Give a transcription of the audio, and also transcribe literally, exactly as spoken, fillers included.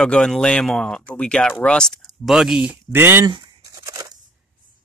I'll go ahead and lay them out. But we got Rust Buggy Ben.